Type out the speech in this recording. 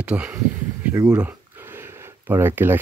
Esto, seguro, para que la